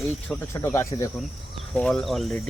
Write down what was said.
এই ছোট ছোট গাছে দেখুন ফল অলরেডি।